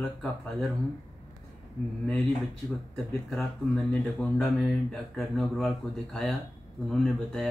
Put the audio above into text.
का फादर हूँ। मेरी बच्ची को तबीयत ख़राब तो मैंने डकौंडा में डॉक्टर अभिनव अग्रवाल को दिखाया, तो उन्होंने बताया।